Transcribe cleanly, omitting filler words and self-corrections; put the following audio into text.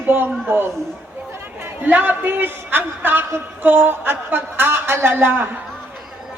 Bongbong. Labis ang takot ko at pag-aalala.